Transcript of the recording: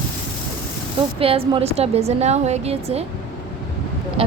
তো পেঁয়াজ মরিচটা ভেজে নেওয়া হয়ে গিয়েছে।